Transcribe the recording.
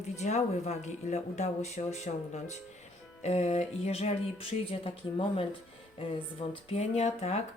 Widziały wagi, ile udało się osiągnąć. Jeżeli przyjdzie taki moment zwątpienia, tak?